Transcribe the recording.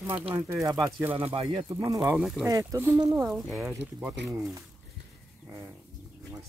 Mas a gente abatia lá na Bahia, é tudo manual, né, Cláudio? É, tudo manual. É, a gente bota numa